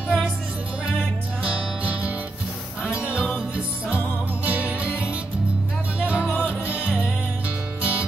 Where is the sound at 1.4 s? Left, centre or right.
Right.